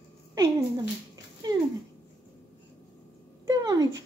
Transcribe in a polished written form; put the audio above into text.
Ven, ven, ven, ven. Mamečka.